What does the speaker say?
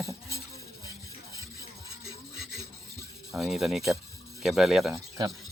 เอานี้ตัวนี้เก็บรายละเอียดนะ ครับ